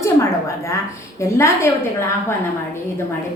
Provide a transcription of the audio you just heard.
ಪೂಜೆ ಮಾಡುವಾಗ ಎಲ್ಲ ದೇವತೆಗಳ ಆಹ್ವಾನ ಮಾಡಿ ಇದು ಮಾಡಿ.